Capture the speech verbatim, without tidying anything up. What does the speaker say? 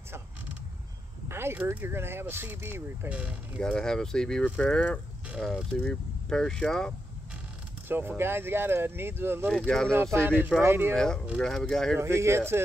I heard you're gonna have a C B repair in here. Gotta have a C B repair, uh, C B repair shop. So if a guy's got a needs a little He's got a little C B problem, radio, yeah, we're gonna have a guy here to fix so he hits that.